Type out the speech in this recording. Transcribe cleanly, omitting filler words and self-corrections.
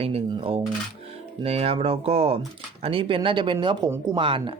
อีกหนึ่งองค์ นะครับแล้วก็อันนี้เป็นน่าจะเป็นเนื้อผงกุมาร